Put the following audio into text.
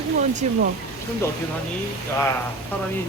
지마. 추운데 어떻게 사니? 야, 사람이.